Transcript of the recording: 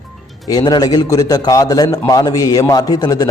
இந்த நிலையில் குறித்த காதலன் மாணவியை ஏமாற்றி தனது